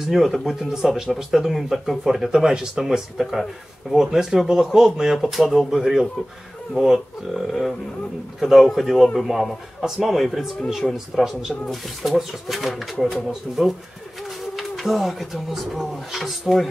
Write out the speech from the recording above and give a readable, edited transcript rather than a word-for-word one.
Нее это будет им достаточно. Просто я думаю, им так комфортнее. Это моя чисто мысль такая. Вот. Но если бы было холодно, я подкладывал бы грелку. Вот, когда уходила бы мама. А с мамой, в принципе, ничего не страшно. Значит, это был 308, сейчас посмотрим, какой это у нас он был. Так, это у нас был шестой.